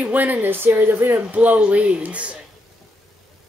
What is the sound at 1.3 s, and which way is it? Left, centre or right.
Speech, right.